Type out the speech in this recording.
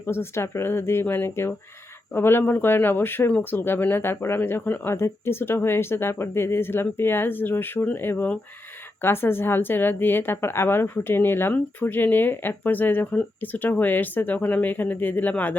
প্রসেসটা আপনারা যদি মানে কেউ অবলম্বন করেন অবশ্যই মুখ চুলকাবে না। তারপর আমি যখন অর্ধেক কিছুটা হয়ে এসেছে তারপর দিয়ে দিয়েছিলাম পেঁয়াজ, রসুন এবং কাঁচা ঝাল চেরা দিয়ে তারপর আবারও ফুটিয়ে নিলাম। ফুটিয়ে নিয়ে এক পর্যায়ে যখন কিছুটা হয়ে এসেছে তখন আমি এখানে দিয়ে দিলাম আদা।